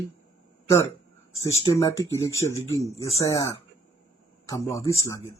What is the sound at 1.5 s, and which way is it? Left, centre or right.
Speech, left.